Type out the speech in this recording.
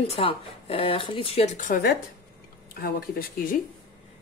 خليت شوية الكروفيت، ها هو كيفاش كيجي.